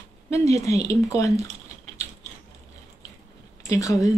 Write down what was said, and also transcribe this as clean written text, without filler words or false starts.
มันเฮ็ดให้อิ่มก่อน กินข้าว